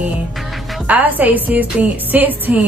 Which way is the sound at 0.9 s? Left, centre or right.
Right.